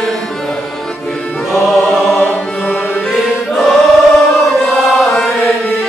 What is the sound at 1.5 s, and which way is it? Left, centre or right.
Music, centre.